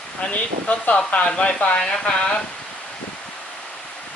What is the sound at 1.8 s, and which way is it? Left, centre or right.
Speech, centre.